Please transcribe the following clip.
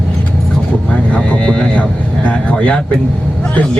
ขอบคุณมากครับ ขอบคุณมากครับนะขออนุญาตเป็น